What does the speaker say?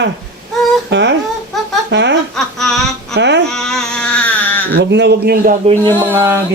Ha? Ha? Ha? Wag na wag niyong gagawin yung mga